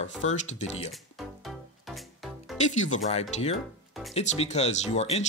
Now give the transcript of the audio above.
Our first video. If you've arrived here, it's because you are interested.